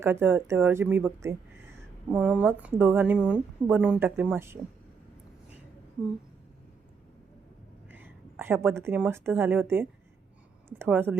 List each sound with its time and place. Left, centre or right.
0.0 s a woman's voice: centre
7.9 s a woman's voice: centre